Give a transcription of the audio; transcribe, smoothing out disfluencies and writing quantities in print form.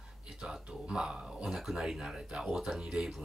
あと、まあ、お亡くなりになられた大谷レイブン。